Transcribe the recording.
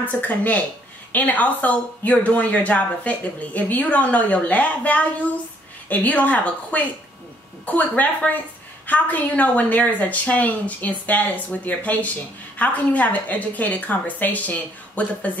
To connect. And also, you're doing your job effectively. If you don't know your lab values, if you don't have a quick reference, how can you know when there is a change in status with your patient? How can you have an educated conversation with a physician?